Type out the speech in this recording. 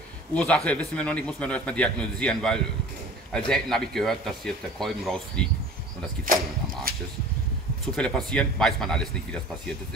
Ursache wissen wir noch nicht, muss man noch erstmal diagnostizieren, weil selten habe ich gehört, dass jetzt der Kolben rausfliegt und das Getriebe mit am Arsch ist. Zufälle passieren, weiß man alles nicht, wie das passiert ist.